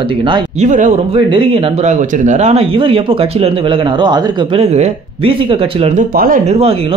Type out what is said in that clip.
பார்த்தீங்கன்னா இவரை ரொம்பவே நெருங்கிய நண்பராக வச்சிருந்தாரு. ஆனா இவர் எப்போ கட்சியில இருந்து விலகினாரோ அதற்கு பிறகு விசிக கட்சியில இருந்து பல நிர்வாகிகளும்